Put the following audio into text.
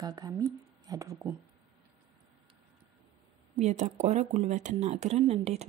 በተደጋጋሚ ያድርጉ። የጠቆረ ጉልበትና እግርን እንዴት